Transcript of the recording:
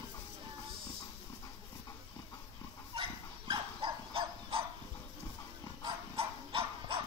(no speech)